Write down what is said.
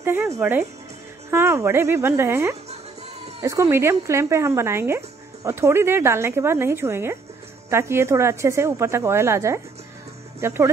हैं वड़े, हाँ वड़े भी बन रहे हैं। इसको मीडियम फ्लेम पे हम बनाएंगे और थोड़ी देर डालने के बाद नहीं छुएंगे ताकि ये थोड़ा अच्छे से ऊपर तक ऑयल आ जाए। जब थोड़े